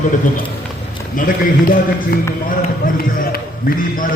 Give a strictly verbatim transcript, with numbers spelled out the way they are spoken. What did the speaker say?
പങ്കെടുക്കുന്ന നടക്കൽ ഹുദാ ജംഗ്ഷനിൽ നിന്നും ആരംഭം കുറിച്ച മിനി.